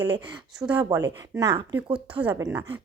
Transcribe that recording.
গেলে সুধা বলে, না, আপনি কোথাও যাবেন না।